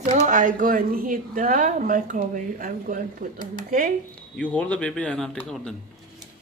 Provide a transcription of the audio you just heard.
So I go and heat the microwave. I'm going to put on, okay? You hold the baby and I'll take out then.